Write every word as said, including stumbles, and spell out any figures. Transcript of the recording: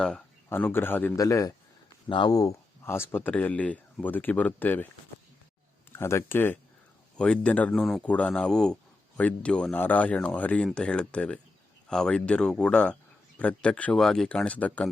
ಅನುಗ್ರಹದಿಂದಲೇ ನಾವು ಆಸ್ಪತ್ರೆಯಲ್ಲಿ ಬದುಕಿ ಬರುತ್ತೇವೆ. ಅದಕ್ಕೆ ವೈದ್ಯರನ್ನು ಕೂಡ ನಾವು ವೈದ್ಯೋ ನಾರಾಯಣೋ ಹರಿ ಅಂತ ಹೇಳುತ್ತೇವೆ. ಆ ವೈದ್ಯರು ಕೂಡ ಪ್ರತ್ಯಕ್ಷವಾಗಿ ಕಾಣಿಸತಕ್ಕಂಥ.